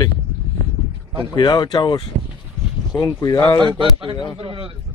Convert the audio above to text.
Con cuidado, chavos. Con cuidado, con cuidado.